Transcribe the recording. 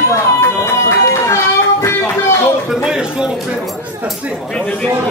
Solo per voi e solo per stasera.